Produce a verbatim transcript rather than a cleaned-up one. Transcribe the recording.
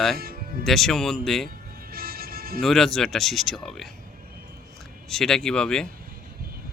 দেশের মধ্যে নৈরাজ্য একটা সৃষ্টি হবে। সেটা কিভাবে?